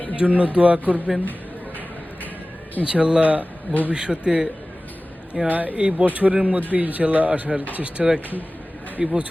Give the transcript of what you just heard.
জন্য দোয়া করবেন। ইনশাল্লাহ ভবিষ্যতে এই বছরের মধ্যে ইনশাল্লাহ আসার চেষ্টা রাখি। এই বছর।